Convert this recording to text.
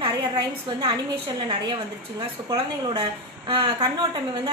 நிறைய ரைம்ஸ் வந்து அனிமேஷனில் நிறைய வந்துருச்சுங்க. ஸோ குழந்தைங்களோட கண்ணோட்டமே வந்து.